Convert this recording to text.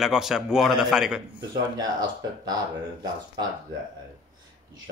La cosa buona da fare? Bisogna aspettare da spagna.